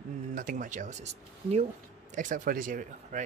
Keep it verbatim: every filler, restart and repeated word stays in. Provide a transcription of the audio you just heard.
Nothing much else is new except for this area, right?